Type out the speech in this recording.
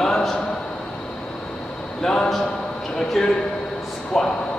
Lunge, lunge, je recule, squat.